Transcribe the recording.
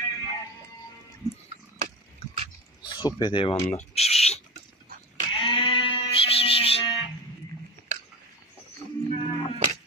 Super heyvanlar.